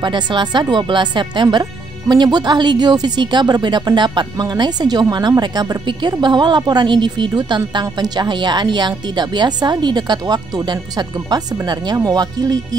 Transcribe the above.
Pada Selasa 12 September, menyebut ahli geofisika berbeda pendapat mengenai sejauh mana mereka berpikir bahwa laporan individu tentang pencahayaan yang tidak biasa di dekat waktu dan pusat gempa sebenarnya mewakili